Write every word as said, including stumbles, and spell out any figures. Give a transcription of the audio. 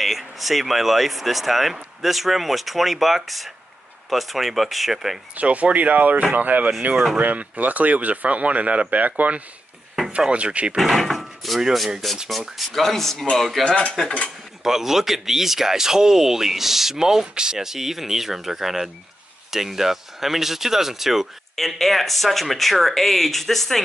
Saved my life this time. This rim was twenty bucks plus twenty bucks shipping. So forty dollars and I'll have a newer rim. Luckily it was a front one and not a back one. Front ones are cheaper. What are we doing here, Gunsmoke? Gunsmoke, huh? But look at these guys. Holy smokes. Yeah, see, even these rims are kind of dinged up. I mean, this is two thousand two. And at such a mature age, this thing